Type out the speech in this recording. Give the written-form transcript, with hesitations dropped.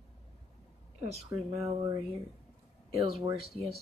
I scream out over here. It was worse yesterday.